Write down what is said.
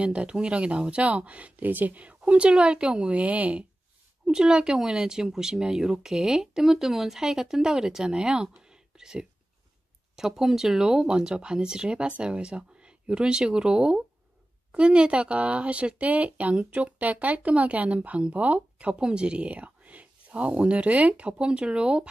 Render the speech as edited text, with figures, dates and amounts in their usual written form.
다 동일하게 나오죠. 근데 이제 홈질로 할 경우에는 지금 보시면 이렇게 뜨문뜨문 사이가 뜬다 그랬잖아요. 그래서 겹홈질로 먼저 바느질을 해봤어요. 그래서 이런 식으로 끈에다가 하실 때 양쪽 다 깔끔하게 하는 방법, 겹홈질이에요. 그래서 오늘은 겹홈질로.